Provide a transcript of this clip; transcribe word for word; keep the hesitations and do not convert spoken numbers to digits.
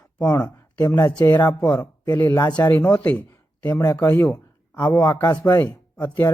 પણ તેમના ચહેરા પર પેલી લાચારી નહોતી. તેમણે કહ્યું, "આવો આકાશભાઈ, અત્યારે.